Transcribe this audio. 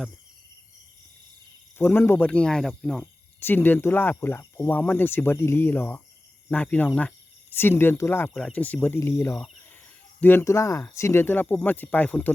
ฝนมันบ่เบิดง่ายๆดอกพี่น้อง สิ้นเดือนตุลาพุ้นละ ผมว่ามันจั่งสิเบิดอีหลีอีหลอนะพี่น้องนะ สิ้นเดือนตุลาพุ้นละจั่งสิเบิดอีหลีอีหลอ เดือนตุลา สิ้นเดือนตุลาปุ๊บมันสิปลายฝนต้น